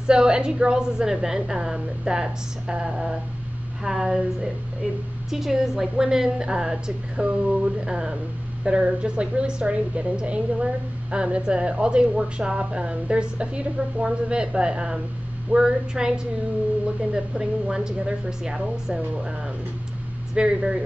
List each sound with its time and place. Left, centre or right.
0.0 s a woman's voice: centre
5.3 s a woman's voice: centre
20.3 s a woman's voice: centre